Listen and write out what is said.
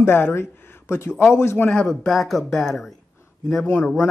Battery, but you always want to have a backup battery. You never want to run